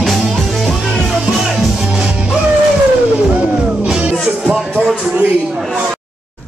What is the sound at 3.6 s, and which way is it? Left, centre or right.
Music, right.